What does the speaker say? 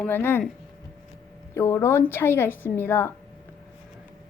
보면은 요런 차이가 있습니다.